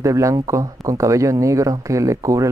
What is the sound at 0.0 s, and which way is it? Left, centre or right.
Speech, right.